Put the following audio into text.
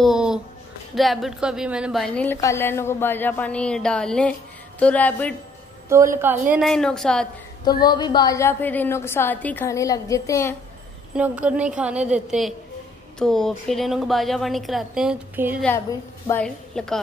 तो रैबिट को अभी मैंने बाहर नहीं निकाला, इनको बाजरा पानी डालने, तो रैबिट तो निकाल लेना इनों के साथ, तो वो भी बाजरा फिर इनों के साथ ही खाने लग जाते हैं, इनों को नहीं खाने देते। तो फिर इनको बाजरा पानी कराते हैं, तो फिर रैबिट बाहर निकाल।